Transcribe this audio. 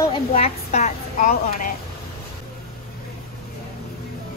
And black spots all on it.